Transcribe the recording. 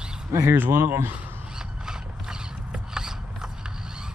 Right here's one of them.